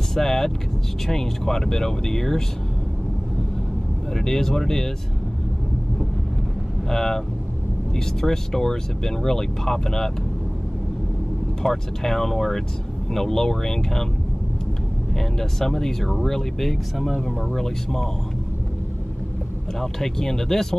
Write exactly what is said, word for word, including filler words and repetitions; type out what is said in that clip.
Sad because it's changed quite a bit over the years, but it is what it is. Uh, these thrift stores have been really popping up in parts of town where it's, you know, lower income, and uh, some of these are really big, some of them are really small. But I'll take you into this one.